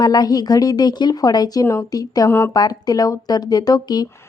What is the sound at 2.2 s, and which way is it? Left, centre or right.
Speech, left.